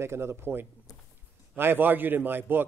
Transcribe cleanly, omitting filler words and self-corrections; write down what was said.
Make another point. I have argued in my book.